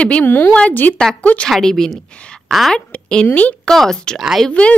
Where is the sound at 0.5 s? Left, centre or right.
Left.